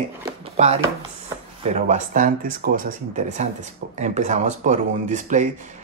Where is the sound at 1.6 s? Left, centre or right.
Centre.